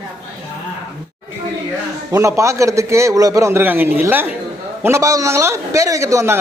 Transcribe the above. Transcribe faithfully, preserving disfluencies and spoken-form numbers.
உன்னை பார்க்கறதுக்கு இவ்வளோ பேர் வந்திருக்காங்க இன்னைக்கு. இல்லை, உன்னை பார்க்க வந்தாங்களா, பேர் வைக்கிறதுக்கு வந்தாங்களா?